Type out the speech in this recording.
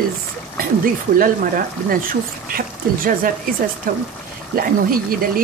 نضيفه للمرق. بدنا نشوف حبة الجزر إذا استوت، لأنه هي دليل.